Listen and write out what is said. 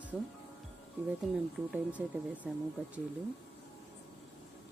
ఇవైతే మేము 2 టైమ్స్ అయితే వేసాము బజ్జీలు.